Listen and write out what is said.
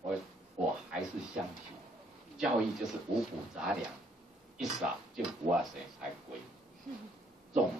我还是相信，教育就是五谷杂粮，一撒就牛仔生菜鸡，种。